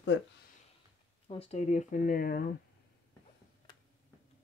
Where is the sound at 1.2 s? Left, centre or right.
Left.